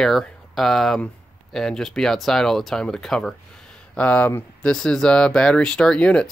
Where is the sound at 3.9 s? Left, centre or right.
Centre.